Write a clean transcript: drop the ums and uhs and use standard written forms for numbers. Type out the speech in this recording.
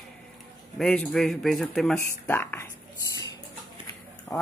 Beijo, beijo, beijo. Até mais tarde.